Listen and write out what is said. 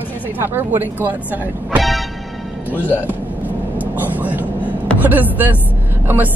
Was gonna say Topper wouldn't go outside. What is that? Oh my! What is this? I almost